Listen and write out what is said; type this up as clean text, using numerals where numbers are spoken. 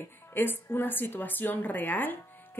Es una situación real.